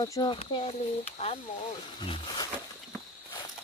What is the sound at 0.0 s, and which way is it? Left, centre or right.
Speech, centre.